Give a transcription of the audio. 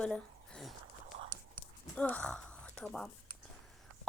Böyle. Ah, tamam.